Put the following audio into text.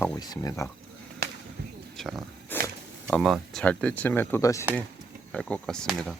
하고 있습니다. 자, 아마 잘 때쯤에 또다시 할 것 같습니다.